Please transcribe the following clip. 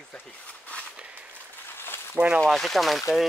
Bueno, básicamente.